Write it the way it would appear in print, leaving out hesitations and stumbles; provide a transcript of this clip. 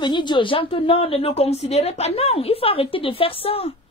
Venir dire aux gens que non, ne le considérez pas. Non, il faut arrêter de faire ça.